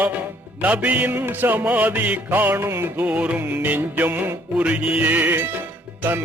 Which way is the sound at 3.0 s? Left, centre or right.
Centre.